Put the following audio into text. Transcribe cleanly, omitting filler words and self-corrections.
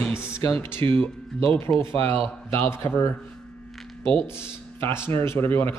The Skunk2 low profile valve cover bolts, fasteners, whatever you want to